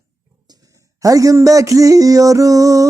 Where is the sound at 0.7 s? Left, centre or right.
Right.